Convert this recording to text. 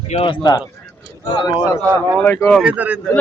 কি অবস্থা? আসসালামু আলাইকুম।